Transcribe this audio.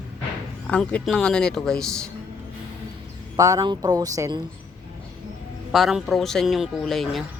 Ang cute ng ano nito, guys. Parang frozen. Parang frozen yung kulay niya.